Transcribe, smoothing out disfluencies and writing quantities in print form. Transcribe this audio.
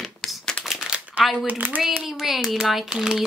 I would really, really liken these